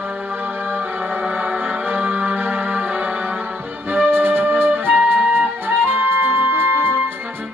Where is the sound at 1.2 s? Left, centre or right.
Right.